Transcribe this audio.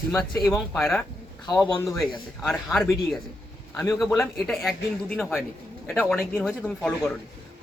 ঝিমাচ্ছে এবং পায়রা খাওয়া বন্ধ হয়ে গেছে আর হাড় বেরিয়ে গেছে। আমি ওকে বললাম এটা একদিন দুদিনে হয়নি, এটা অনেক দিন হয়েছে, তুমি ফলো করোনি।